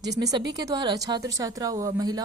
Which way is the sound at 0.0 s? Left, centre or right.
Centre.